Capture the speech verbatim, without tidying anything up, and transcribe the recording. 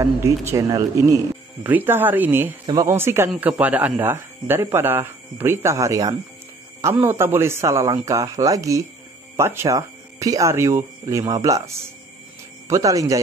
Di channel ini. Berita hari ini saya kongsikan kepada anda daripada Berita Harian. UMNO tak boleh salah langkah lagi, pecah P R U lima belas. Petaling Jaya.